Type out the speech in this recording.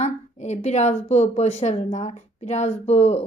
Biraz bu başarılar, biraz bu.